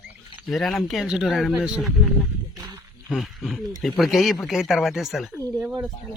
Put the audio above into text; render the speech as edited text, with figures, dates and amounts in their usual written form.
వీరానంకే వెళ్చుటూ రానమ్మ. ఇప్పటికే తర్వాత ఇస్తాను. ఈడేవాడు.